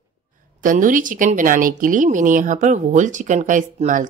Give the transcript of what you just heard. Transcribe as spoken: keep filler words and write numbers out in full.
Tandoori chicken बनाने के लिए मैंने यहाँ पर होल चिकन का इस्तेमाल।